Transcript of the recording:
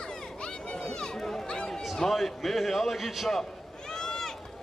Zmaj Mehe Alagića.